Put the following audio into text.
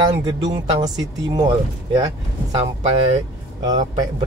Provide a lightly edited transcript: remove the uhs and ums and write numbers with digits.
Gedung Tangcity Mall ya, sampai P.